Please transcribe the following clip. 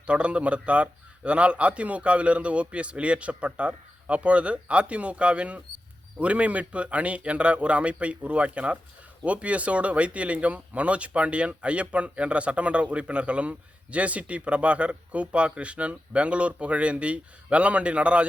தொடர்ந்து மறுத்தார். இதனால் அதிமுகவிலிருந்து ஓபிஎஸ் வெளியேற்றப்பட்டார். அப்பொழுது அதிமுகவின் உரிமை மீட்பு அணி என்ற ஒரு அமைப்பை உருவாக்கினார். ஓபிஎஸோடு வைத்தியலிங்கம், மனோஜ் பாண்டியன், ஐயப்பன் என்ற சட்டமன்ற உறுப்பினர்களும், JCD Prabhakar, Kupa Krishnan, Bangalore Pugazhendhi, Vellamandi Natarajan.